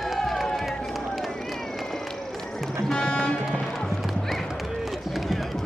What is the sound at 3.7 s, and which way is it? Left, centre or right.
Clip-clop, centre.